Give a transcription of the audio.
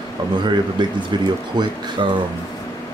I'm gonna hurry up and make this video quick.